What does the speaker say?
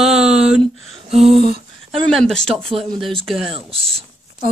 Oh. And remember, stop flirting with those girls.